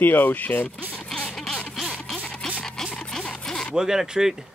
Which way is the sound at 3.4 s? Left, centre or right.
Centre.